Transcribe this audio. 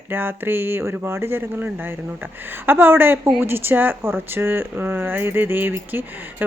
രാത്രി ഒരുപാട് ജനങ്ങളുണ്ടായിരുന്നു കേട്ടോ. അപ്പോൾ അവിടെ പൂജിച്ച കുറച്ച്, അതായത് ദേവിക്ക്